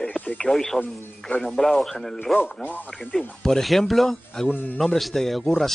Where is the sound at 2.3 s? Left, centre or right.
Left.